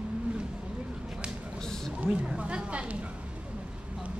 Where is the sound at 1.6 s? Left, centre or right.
Centre.